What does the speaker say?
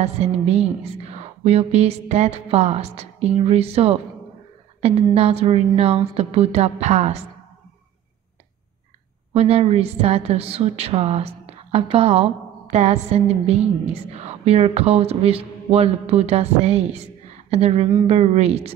Sentient beings will be steadfast in resolve and not renounce the Buddha path. When I recite the sutras, I vow that sentient beings will accord with what the Buddha says and remember it.